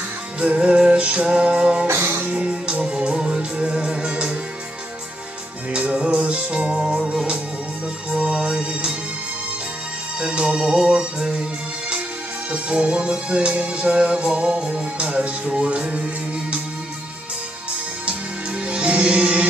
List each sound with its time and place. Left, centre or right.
0.4 s music: right
5.7 s music: right
10.2 s music: centre
12.4 s music: right
18.7 s music: right